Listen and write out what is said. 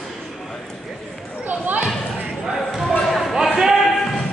Watch it!